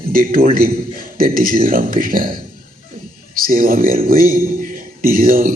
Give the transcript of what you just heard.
They told him that this is Ramakrishna Seva we are going. This is all.